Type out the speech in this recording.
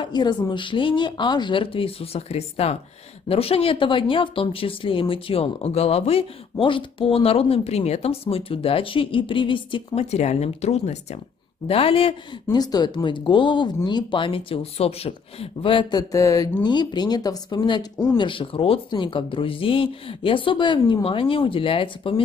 И размышлений о жертве Иисуса Христа. Нарушение этого дня, в том числе и мытьем головы, может по народным приметам смыть удачу и привести к материальным трудностям. Далее не стоит мыть голову в дни памяти усопших. В этот дни принято вспоминать умерших родственников, друзей, и особое внимание уделяется поминанию.